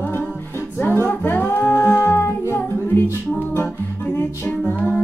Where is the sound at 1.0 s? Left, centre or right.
Left.